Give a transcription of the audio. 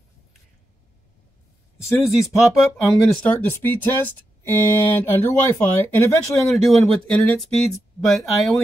As soon as these pop up, I'm going to start the speed test and under Wi-Fi. And eventually I'm going to do one with internet speeds, but I only